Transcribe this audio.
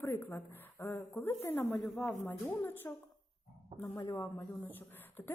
Наприклад, коли ти намалював малюночок, то ти